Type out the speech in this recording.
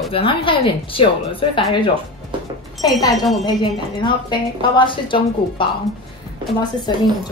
然后因为它有点旧了，所以反而有一种佩戴中古配件的感觉。然后背包包是中古包，包包是 Celine 的。